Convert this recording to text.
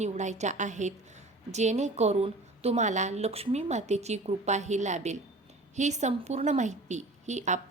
निवडायच्या आहेत, जेणेकरून तुम्हाला लक्ष्मी मातेची कृपा ही लाभेल. ही संपूर्ण माहिती ही.